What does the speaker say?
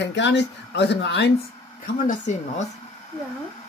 Kennt gar nichts, außer nur eins. Kann man das sehen, Maus? Ja.